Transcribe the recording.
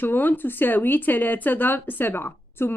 تساوي 3 ضرب 7. ثم.